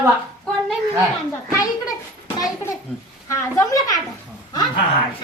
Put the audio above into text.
कोण नाही, मी नाही लांब जात. काय इकडे, काय इकडे. हा, जमलं का आता? हा? हा.